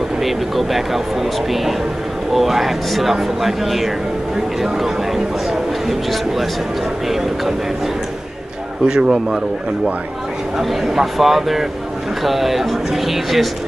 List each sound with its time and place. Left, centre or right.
0.2 s speech: centre
8.8 s speech: centre
10.6 s speech: centre